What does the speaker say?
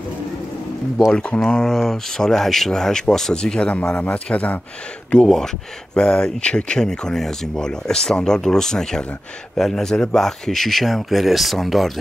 این بالکن ها رو سال 88 بازسازی کردم، مرمت کردم دو بار و این چکه می‌کنه از این بالا، استاندارد درست نکردن و از نظر برق‌کشیش هم غیر استاندارده.